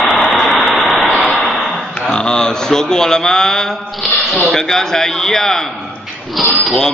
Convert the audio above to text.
好，说过了吗？跟刚才一样，我。